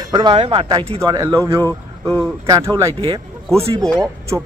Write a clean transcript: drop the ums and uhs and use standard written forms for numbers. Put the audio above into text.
ပထမပိုင်းမှာတိုင်ထိသွားတဲ့အလုံးမျိုးဟိုကန်ထုတ်လိုက်တယ်။ဂိုးစီးပေါ်ကျော်။